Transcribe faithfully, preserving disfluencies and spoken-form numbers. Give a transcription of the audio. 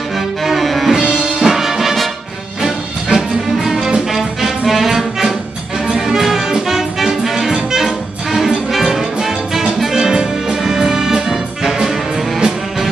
(no speech)